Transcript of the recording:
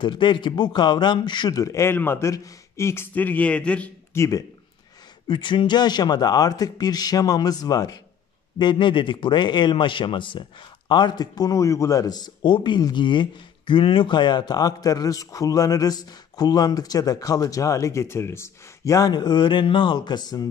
Der ki bu kavram şudur, elmadır, x'tir, y'dir gibi. Üçüncü aşamada artık bir şemamız var. Ne dedik buraya? Elma şeması. Artık bunu uygularız. O bilgiyi günlük hayata aktarırız, kullanırız. Kullandıkça da kalıcı hale getiririz. Yani öğrenme halkasında.